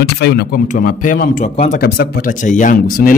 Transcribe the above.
Notify, unakuwa mtu wa mapema, mtu wa kwanza kabisa kupata chai yangu. So.